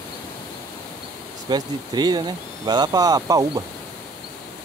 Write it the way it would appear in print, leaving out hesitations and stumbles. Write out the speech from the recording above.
Espécie de trilha, né? Vai lá pra Paúba.